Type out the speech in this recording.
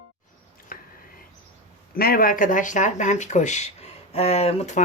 Merhaba arkadaşlar, ben Fikoş. Mutfağın.